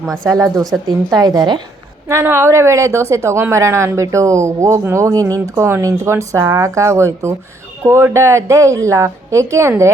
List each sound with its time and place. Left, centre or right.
0.3 s a woman's voice: right
2.2 s speech: right